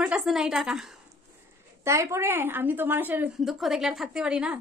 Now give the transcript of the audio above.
আমার কাছে নাই টাকা। তারপরে আমি তো মানুষের দুঃখ দেখলে আর থাকতে পারি না।